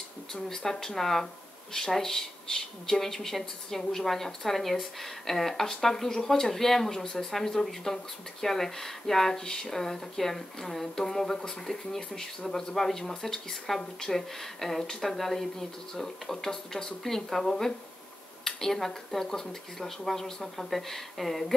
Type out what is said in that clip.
Co mi wystarczy na 6-9 miesięcy codziennego używania, wcale nie jest aż tak dużo, chociaż wiem, możemy sobie sami zrobić w domu kosmetyki, ale ja jakieś takie domowe kosmetyki nie chcę się w to za bardzo bawić, maseczki, skraby czy tak dalej, jedynie to co od czasu do czasu peeling kawowy. Jednak te kosmetyki z Lush uważam, że są naprawdę